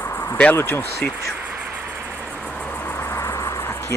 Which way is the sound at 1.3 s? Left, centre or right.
Right.